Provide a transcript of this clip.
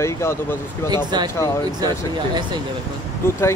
का, तो बस उसके बाद आप अच्छा अर्न कर सकते हो। ऐसा ही है बिल्कुल। तो thank.